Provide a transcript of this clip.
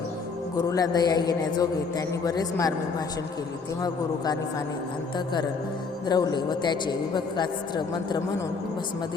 गुरुला दया येण्याजोगे त्यांनी बरेच मार्मिक भाषण केले. तेव्हा गुरु कानिफाने अंतःकरण द्रवले व त्याचे विभकास्त्र मंत्र म्हणून भस्म.